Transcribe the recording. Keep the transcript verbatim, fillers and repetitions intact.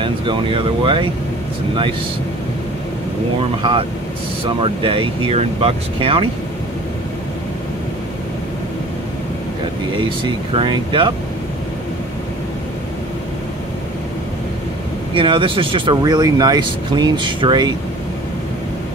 Going the other way. It's a nice, warm, hot summer day here in Bucks County. Got the A C cranked up. You know, this is just a really nice, clean, straight